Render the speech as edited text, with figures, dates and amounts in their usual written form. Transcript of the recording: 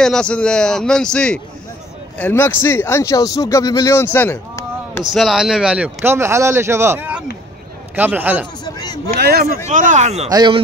ناس المنسي المكسي انشأوا السوق قبل مليون سنة. الصلاة على النبي عليكم. كم الحلال يا شباب؟ كم الحلال؟ من أيام الفراعنة. أيوه من.